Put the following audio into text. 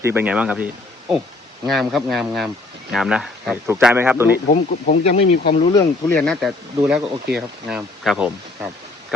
จริงเป็นไงบ้างครับพี่ โอ้งามครับงามงาม งามนะ ครับ ถูกใจไหมครับตรงนี้ ผมยังไม่มีความรู้เรื่องทุเรียนนะ แต่ดูแล้วก็โอเคครับงาม ครับผม ครับ